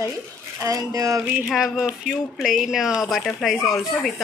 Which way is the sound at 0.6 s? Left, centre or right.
Right.